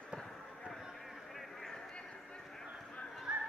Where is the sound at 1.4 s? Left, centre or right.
Centre.